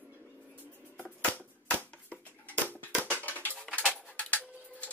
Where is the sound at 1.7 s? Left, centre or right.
Left.